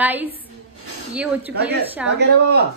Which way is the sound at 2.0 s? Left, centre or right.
Centre.